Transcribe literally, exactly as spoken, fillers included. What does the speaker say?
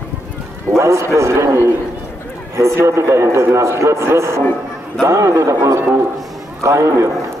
Vice president हैसियत का international दां दे दफन को कायम।